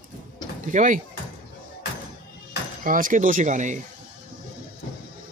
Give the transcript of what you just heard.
ठीक है भाई, आज के दो शिकार हैं ये।